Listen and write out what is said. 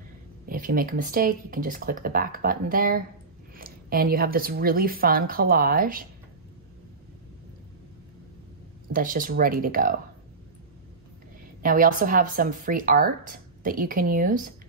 If you make a mistake, you can just click the back button there, and you have this really fun collage that's just ready to go. Now we also have some free art that you can use.